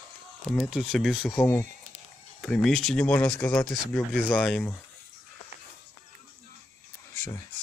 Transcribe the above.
А ми тут собі в сухому приміщенні, можна сказати, собі обрізаємо. Ще.